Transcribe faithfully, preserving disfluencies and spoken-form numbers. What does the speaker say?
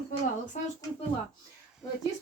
Пила, Олександр Пила. Тісто.